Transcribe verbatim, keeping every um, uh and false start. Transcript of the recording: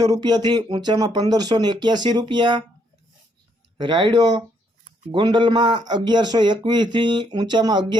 રૂપિયાથી ઊંચામાં પંદરસો ને એક્યાસી રૂપિયા. રાયડો ગોંડલમાં અગિયારસો એકવીસથી ઊંચામાં અગિયાર.